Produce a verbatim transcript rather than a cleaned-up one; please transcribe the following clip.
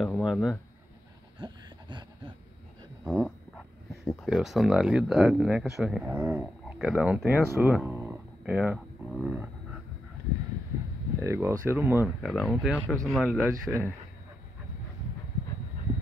Arrumado, né? Personalidade, né, cachorrinho? Cada um tem a sua. É. É igual ao ser humano, cada um tem uma personalidade diferente.